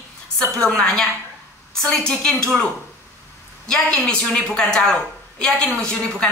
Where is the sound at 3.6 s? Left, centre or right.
Centre.